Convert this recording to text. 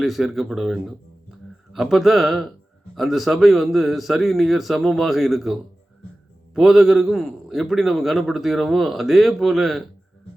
சேர்க்கப்பட வேண்டும். அப்போ தான் அந்த சபை சரி நிகர் சமமாக இருக்கும். போதகருக்கும் எப்படி நம்ம கனப்படுத்துகிறோமோ அதே போல்.